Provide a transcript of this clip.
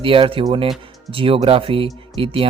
વિદ્યાર્થીઓને જિયોગ્રાફી, ઇતિહાસ.